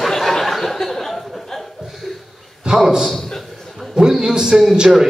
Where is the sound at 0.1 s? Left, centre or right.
Centre.